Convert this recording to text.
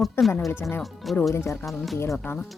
ഒട്ടും തന്നെ വെളിച്ചെണ്ണയോ ഒരു ഓയിലും ചേർക്കാതൊന്നും തീയൽ വെക്കാമെന്ന്.